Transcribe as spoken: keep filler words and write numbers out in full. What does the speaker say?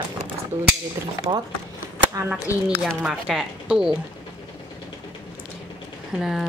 Lepas dulu dari tripod. Anak ini yang make tuh. Nah.